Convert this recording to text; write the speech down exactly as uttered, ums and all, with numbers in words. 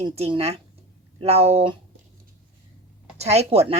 ริงๆนะ เรา ใช้ขวดน้ำ